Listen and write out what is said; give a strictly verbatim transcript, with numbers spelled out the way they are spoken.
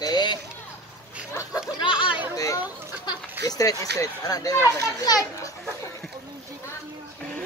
Okay. Okay. Straight, straight. Ana, dili.